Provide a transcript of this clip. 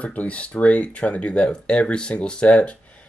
Perfectly straight, trying to do that with every single set.